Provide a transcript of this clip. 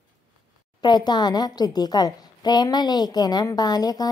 പ്രധാന കൃതികൾ: പ്രേമലേഖനം, ബാല്യകാല.